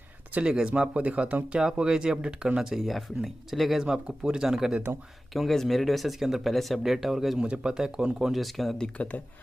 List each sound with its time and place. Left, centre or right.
0.3 s speech: centre
3.8 s speech: centre
5.3 s speech: centre
8.7 s speech: centre